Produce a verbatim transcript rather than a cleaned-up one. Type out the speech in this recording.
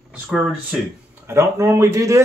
Square root of two. I don't normally do this.